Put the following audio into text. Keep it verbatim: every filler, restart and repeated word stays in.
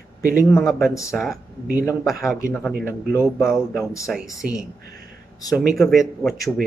Piling mga bansa bilang bahagi ng kanilang global downsizing. So make of it what you will.